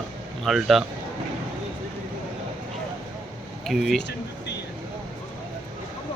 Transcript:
Malta, kiwi.